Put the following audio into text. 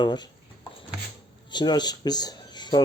Var. İçini açtık biz. Şu an.